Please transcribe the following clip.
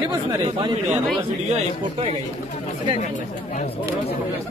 बसणार आहे, व्हिडिओ आहे, फोटो आहे, काय असं काय करताय?